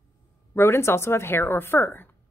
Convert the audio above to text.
Rodents also have hair or fur.